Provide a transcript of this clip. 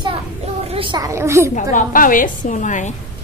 Lurus soalnya. Enggak apa-apa wis ngono ae.